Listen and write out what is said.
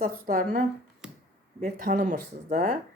Statuslarını bir tanımırsınız da.